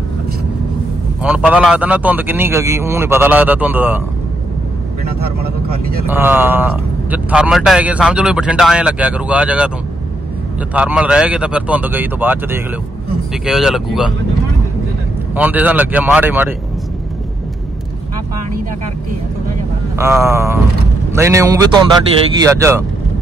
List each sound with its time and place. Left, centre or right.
1.2 s a man's voice: centre
5.4 s speech: right
6.0 s a man's voice: centre
10.7 s a man's voice: centre
15.3 s a man's voice: centre
20.0 s a man's voice: centre